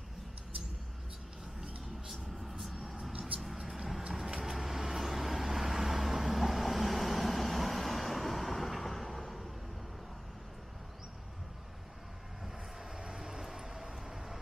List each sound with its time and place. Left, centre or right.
2.6 s vehicle: centre
12.9 s vehicle: centre